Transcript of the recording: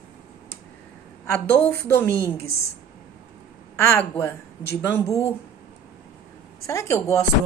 Adolfo Domingues, Água de Bambu. Será que eu gosto?